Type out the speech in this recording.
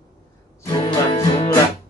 Xuống lên, xuống lên.